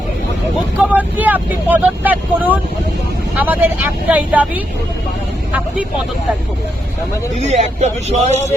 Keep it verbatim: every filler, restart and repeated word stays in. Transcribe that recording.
মুখ্যমন্ত্রী, আপনি পদত্যাগ করুন। আমাদের একটাই দাবি, আপনি পদত্যাগ করুন। দিদি, একটা বিষয়।